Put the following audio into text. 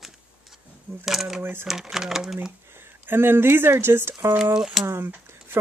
Move that out of the way so I don't get it all over me. And then these are just all from